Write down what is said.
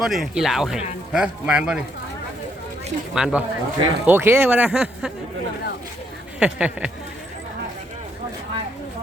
บ่นี่ อีหลาเอาให้ ฮะมานบ่นี่ มานบ่ โอเค โอเควะนะ